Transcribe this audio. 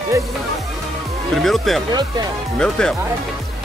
Primeiro tempo. Primeiro tempo.